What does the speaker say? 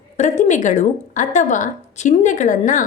ಪ್ರತಿಮೆಗಳು ಅಥವಾ ಚಿಹ್ನೆಗಳನ್ನು.